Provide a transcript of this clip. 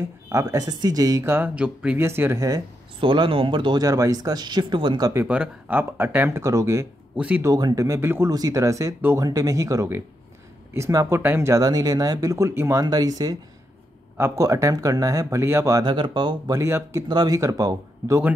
आप SSC JE का जो प्रीवियस ईयर है 16 नवंबर 2022 का शिफ्ट 1 का पेपर आप अटैम्प्ट करोगे उसी 2 घंटे में, बिल्कुल उसी तरह से 2 घंटे में ही करोगे। इसमें आपको टाइम ज़्यादा नहीं लेना है, बिल्कुल ईमानदारी से आपको अटैम्प्ट करना है। भले ही आप आधा कर पाओ, भले ही आप कितना भी कर पाओ, 2 घंटे।